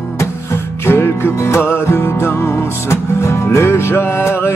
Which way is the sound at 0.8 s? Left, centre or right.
Left.